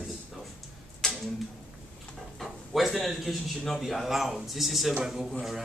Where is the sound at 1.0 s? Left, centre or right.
Centre.